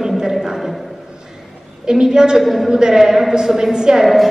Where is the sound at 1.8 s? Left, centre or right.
Centre.